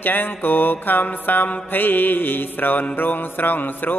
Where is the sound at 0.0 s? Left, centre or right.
Left.